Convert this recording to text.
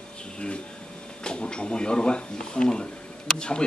སོ་སོའི་གྲོགས་པོ་གྲོགས་མོ་ཡོད་རེད་བ། འདི་ཚང་མ་ལ་འཆམ་པོ།